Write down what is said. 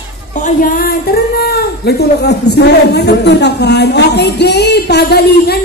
O ayan, tara na. Nagtulakan. Oo nga, nagtulakan. Okay, game. Pagalingan.